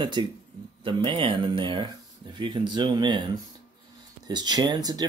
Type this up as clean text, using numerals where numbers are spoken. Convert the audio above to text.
The man in there, if you can zoom in, his chin's a